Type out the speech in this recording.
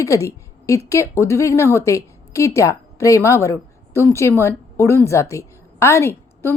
कधी इतके उद्विग्न होते की त्या प्रेमावरून तुमचे मन उडून जाते आणि.